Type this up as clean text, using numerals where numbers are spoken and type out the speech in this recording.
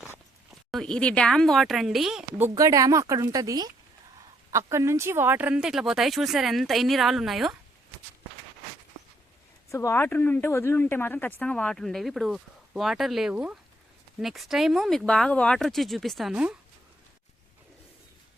ఇది dam water అండి. బుగ్గ డ్యామ్ అక్కడ ఉంటుంది. అక్కడ నుంచి వాటర్ అంతా ఇట్లా పోతాయి. చూసారు ఎన్ని రాళ్ళు ఉన్నాయో. సో వాటర్ ఉంటే, వదులుంటే మాత్రం ఖచ్చితంగా వాటర్ ఉండేవి. ఇప్పుడు వాటర్ లేవు. నెక్స్ట్ టైము మీకు బాగా వాటర్ వచ్చి చూపిస్తాను.